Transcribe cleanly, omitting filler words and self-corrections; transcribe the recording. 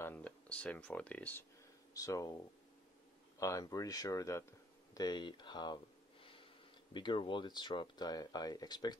And same for these. So I'm pretty sure that they have bigger voltage drop than I expect.